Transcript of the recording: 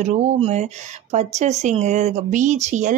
Room, பர்ச்சேசிங்கு, beach.